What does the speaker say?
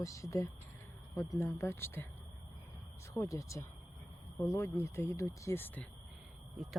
Ось іде одна, бачите, сходяться, голодні та йдуть їсти. І там.